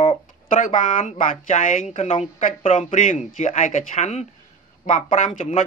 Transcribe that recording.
ត្រូវបានបាទចែងក្នុងកិច្ចព្រមព្រៀងជាឯកច្ឆន្ទបាទ5ចំណុច។